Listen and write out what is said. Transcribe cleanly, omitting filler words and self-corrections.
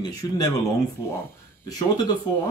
You shouldn't have a long forearm. The shorter the forearm,